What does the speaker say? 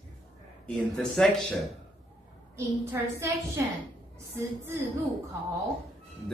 Intersection. Intersection 十字路口。